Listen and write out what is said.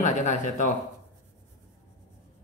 Là chúng ta sẽ tô.